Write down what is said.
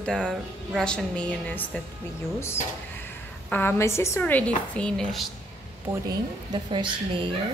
The Russian mayonnaise that we use. My sister already finished putting the first layer.